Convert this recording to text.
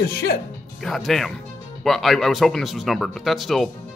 Shit. God damn. Well, I was hoping this was numbered, but that's still...